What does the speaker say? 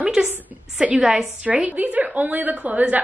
Let me just set you guys straight. These are only the clothes that